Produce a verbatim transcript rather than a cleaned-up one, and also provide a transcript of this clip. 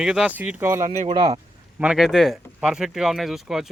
మిగతా సీట్ కవర్లు అన్నీ కూడా మనకైతే పర్ఫెక్ట్గా ఉన్నాయి, చూసుకోవచ్చు.